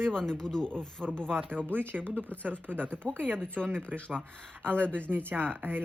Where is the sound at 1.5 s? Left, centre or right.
Right.